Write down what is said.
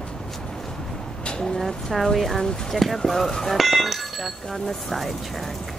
And that's how we unstick a boat that's been stuck on the sidetrack.